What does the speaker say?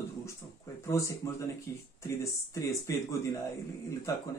Društvo, koje je prosjek možda nekih 30, 35 godina ili tako nešto.